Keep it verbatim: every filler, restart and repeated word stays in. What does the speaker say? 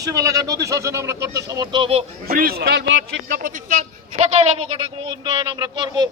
এলাকায় নদী শাসন আমরা করতে সমর্থ হব। ব্রিজ, কালভার্ট, শিক্ষা প্রতিষ্ঠান, সকল অবকাঠামো উন্নয়ন আমরা করব।